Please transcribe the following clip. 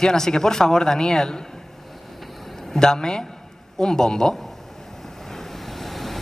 Así que, por favor, Daniel, dame un bombo.